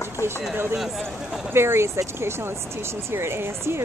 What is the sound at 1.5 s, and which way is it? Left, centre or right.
Speech, right.